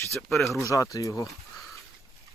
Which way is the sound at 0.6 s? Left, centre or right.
Left.